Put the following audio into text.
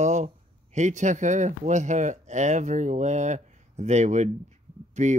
He took her with her everywhere they would be.